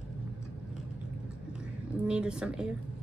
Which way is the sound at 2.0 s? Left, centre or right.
Centre.